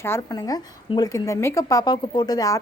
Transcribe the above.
Share பண்ணுங்கள். உங்களுக்கு இந்த மேக்கப் பாப்பாவுக்கு போட்டது.